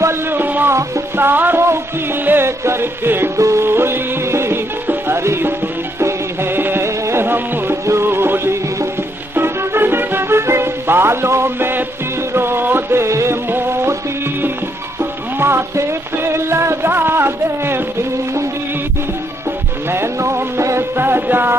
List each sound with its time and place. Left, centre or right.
0.3 s music: right
0.7 s music: right
3.3 s music: right
15.3 s music: right
19.9 s music: right